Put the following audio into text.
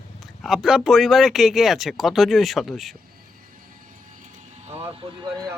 আপনার পরিবারে কে কে আছে, কতজন সদস্য? আমার পরিবারে।